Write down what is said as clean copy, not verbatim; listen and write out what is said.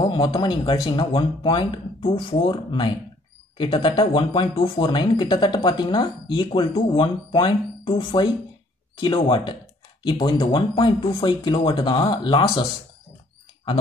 மொத்தமாக நீங்கள் கழிச்சிங்கன்னா 1.249, கிட்டத்தட்ட 1.249 கிட்டத்தட்ட பார்த்தீங்கன்னா equal to 1.25 kilowatt. இப்போ இந்த 1.25 கிலோவாட்டு தான் லாசஸ். அந்த